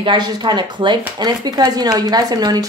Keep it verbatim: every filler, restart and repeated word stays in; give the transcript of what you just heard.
You guys just kind of clicked, and it's because, you know, you guys have known each